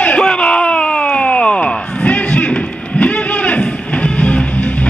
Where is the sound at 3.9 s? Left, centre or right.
Left.